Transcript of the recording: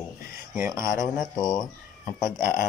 Ngayong araw na to, ang pag-aaral.